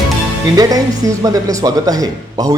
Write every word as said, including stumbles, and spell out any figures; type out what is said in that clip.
India times न्यूजमध्ये आपले स्वागत आहे. पाहूया.